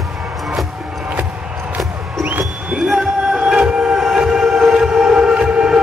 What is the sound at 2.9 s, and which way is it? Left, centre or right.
Music, centre.